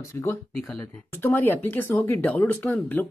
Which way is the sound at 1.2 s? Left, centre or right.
Left.